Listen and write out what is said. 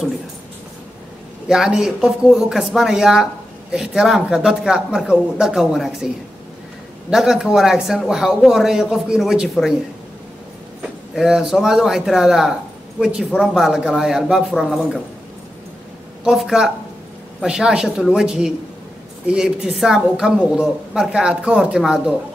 Yacni qofku wuxuu kasbanayaa ixtiraamka dadka marka uu dhaqan wanaagsan yahay. Dhaqanka wanaagsan waxaa ugu horeeya qofku inuu weji furan yahay. Soomaalida waxay tidhaahdaa weji furan baa la galaayo, albaab furan lama galo. Qofka bashaashatul wajhi iyo ibtisaam uu ka muuqdo marka aad ka hor timaado.